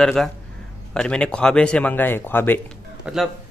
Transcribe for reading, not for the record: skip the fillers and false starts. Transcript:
का और मैंने ख्वाबे से मंगाए है, ख्वाबे मतलब।